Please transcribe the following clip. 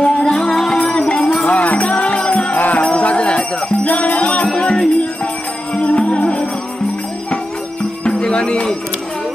হ্যাঁ, প্রসাদ চলো।